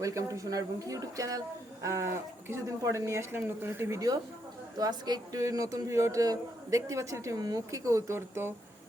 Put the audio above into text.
Welcome to Sonar Pankhi YouTube channel. কিছুদিন পরে নিয়ে আসলাম নতুন একটি ভিডিও। তো আজকে একটু নতুন ভিডিওটা দেখতে পাচ্ছেন, একটি মুখী কবুতর। তো